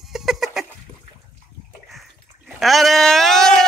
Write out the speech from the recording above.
अरे।